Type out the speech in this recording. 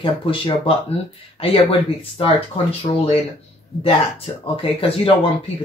Can push your button and you're going to start controlling that, okay? Because you don't want people.